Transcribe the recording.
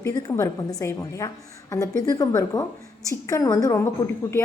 பிதுக்கம்பருப்பு வந்து செய்வோம் இல்லையா, அந்த பிதுக்கம்பருக்கும் சிக்கன் வந்து ரொம்ப குட்டி குட்டியாக.